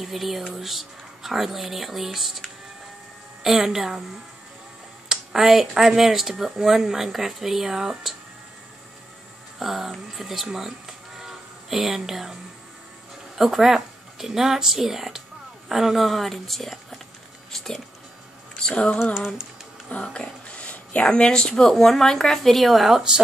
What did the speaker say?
Videos, hardly any at least. And I managed to put one Minecraft video out for this month. And oh crap, did not see that. I don't know how I didn't see that, but just did. So hold on. Okay. Yeah, I managed to put one Minecraft video out. So.